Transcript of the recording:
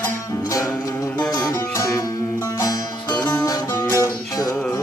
Ben demiştim sensiz yaşa.